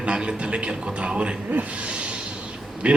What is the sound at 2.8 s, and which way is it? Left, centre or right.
Speech, right.